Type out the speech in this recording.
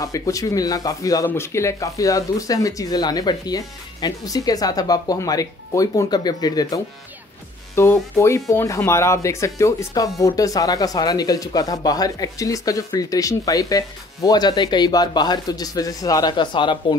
पे कुछ भी मिलना काफ़ी ज़्यादा मुश्किल है, काफ़ी ज़्यादा दूर से हमें चीज़ें लाने पड़ती हैं। एंड उसी के साथ अब आपको हमारे कोई पॉन्ड का भी अपडेट देता हूँ। तो कोई पॉन्ड हमारा आप देख सकते हो, इसका वाटर सारा का सारा निकल चुका था बाहर। एक्चुअली इसका जो फिल्ट्रेशन पाइप है वो आ जाता है कई बार बाहर, तो जिस वजह से सारा का सारा पॉन्ड।